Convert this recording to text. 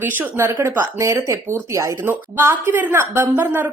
വിഷു നറുക്കെടുപ്പ് നേരത്തെ പൂർത്തിയായിരുന്നു. ബാക്കി വരുന്ന ബമ്പർ.